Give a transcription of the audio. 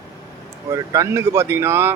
ஒரு டன்னுக்கு பார்த்தீங்கன்னா